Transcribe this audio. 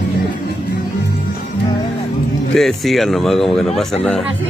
Ustedes sigan nomás, como que no pasa nada.